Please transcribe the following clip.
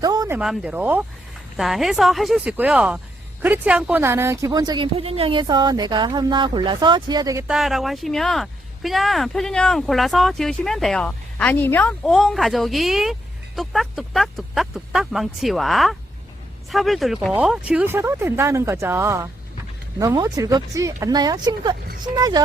내 마음대로 자 해서 하실 수 있고요. 그렇지 않고 나는 기본적인 표준형에서 내가 하나 골라서 지어야 되겠다라고 하시면 그냥 표준형 골라서 지으시면 돼요. 아니면 온 가족이 뚝딱뚝딱 뚝딱뚝딱 망치와 삽을 들고 지으셔도 된다는 거죠. 너무 즐겁지 않나요? 신나죠?